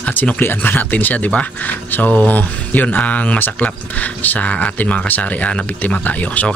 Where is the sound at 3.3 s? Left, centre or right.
Left.